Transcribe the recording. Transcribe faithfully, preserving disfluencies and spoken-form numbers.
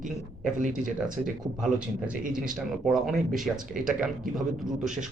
Ability যেটা আছে, যে খুব ভালো চিন্তা যে এই জিনিসটা আমার পড়া অনেক বেশি আজকে, এটাকে আমি কীভাবে দ্রুত শেষ।